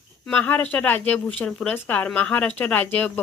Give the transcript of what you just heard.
महाराष्ट्र राज्य भूषण पुरस्कार, महाराष्ट्र राज्य.